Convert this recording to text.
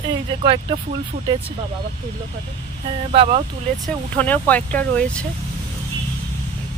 এই যে কয়েকটা ফুল ফুটেছে। বাবা আবার তুললো কটা। হ্যাঁ, বাবাও তুলেছে, উঠোনেও কয়েকটা রয়েছে।